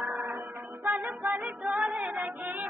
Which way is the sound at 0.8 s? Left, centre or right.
Right.